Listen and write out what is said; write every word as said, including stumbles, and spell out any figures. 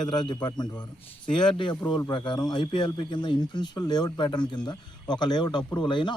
Raj department వారు CRD approval ప్రకారం ఐపీఎల్పి కింద in principle layout pattern కింద ఒక లేఅవుట్ అప్రూవల్ అయినా.